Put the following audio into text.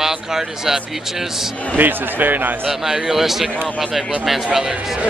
Wild card is Peaches. Peaches, very nice. But my realistic one will probably like Wolfman's Brothers.